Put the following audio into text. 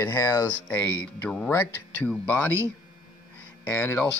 It has a direct to body, and it also